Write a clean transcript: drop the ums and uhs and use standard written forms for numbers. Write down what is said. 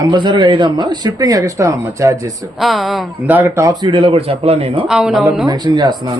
కంపల్సరీగా ఐదమ్మా, shipping extra అమ్మా charges. ఇందాక టాప్స్ వీడియోలో కూడా చెప్పలా నేను, మెన్షన్ చేస్తున్నాను.